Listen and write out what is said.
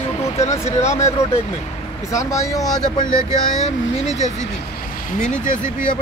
YouTube channel Shri Ram agrotech में। किसान भाइयों, आज अपन लेके आए हैं mini JCB. Mini JCB.